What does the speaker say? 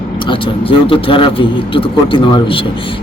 আচ্ছা, যেহেতু থেরাপি একটু তো কঠিন হওয়ার বিষয়।